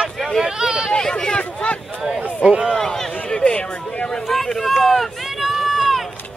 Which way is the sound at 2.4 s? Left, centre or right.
Right.